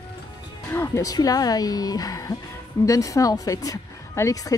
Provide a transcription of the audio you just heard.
Oh, il y a celui-là, là, il me donne faim en fait. À l'extrait.